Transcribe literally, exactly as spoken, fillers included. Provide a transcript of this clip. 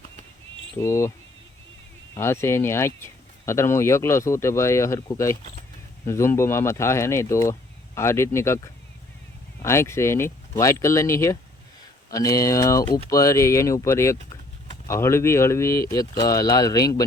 તો આ છે એની આંખ. અત્યારે હું એકલો છું તે ભાઈ હરખું કાંઈ ઝૂમ બૂમ આમાં થાય નહીં. તો આ રીતની કાંઈક આંખ છે એની, વ્હાઇટ કલરની છે અને ઉપર એની ઉપર એક હળવી હળવી એક લાલ રિંગ બની.